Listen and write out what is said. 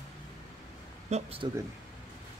Nope, still good.